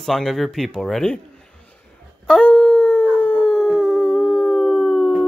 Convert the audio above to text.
Song of your people. Ready?